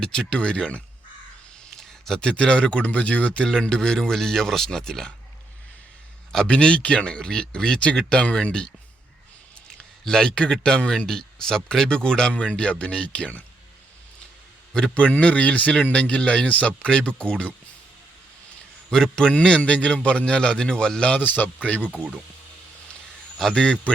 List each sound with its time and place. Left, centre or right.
0.0 s a man's voice: centre
1.8 s a man's voice: centre; by 3.4 s left
3.8 s speech: centre
6.3 s a man's voice: left
10.0 s a man's voice: centre
14.7 s speech: centre
15.2 s a man's voice: left
18.9 s a man's voice: centre
21.2 s speech: left
23.4 s speech: centre